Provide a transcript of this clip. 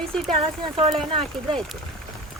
ಬೇಯಿಸಿಟ್ಟ ಹಲಸಿನ ಸೋಳೆಯನ್ನು ಹಾಕಿದ್ರೆ ಆಯಿತು.